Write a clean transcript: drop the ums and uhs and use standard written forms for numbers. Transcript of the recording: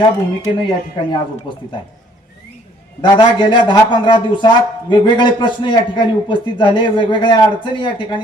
या भूमिकेनं या ठिकाणी आज उपस्थित आहे. दादा, गेल्या 10-15 दिवसात वेगवेगळे प्रश्न या ठिकाणी उपस्थित झाले, वेगवेगळ्या अडचणी या ठिकाणी.